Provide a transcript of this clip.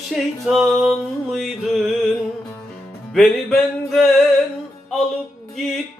Şeytan mıydın? Beni benden alıp git.